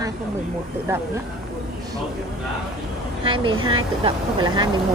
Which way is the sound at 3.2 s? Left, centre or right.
Centre.